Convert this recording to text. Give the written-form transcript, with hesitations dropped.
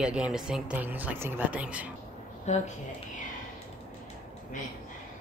A game to think things, like think about things. Okay. Man.